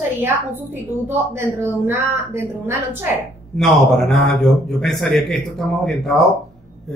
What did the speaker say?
Sería un sustituto dentro de una lonchera? No, para nada. Yo pensaría que esto está más orientado.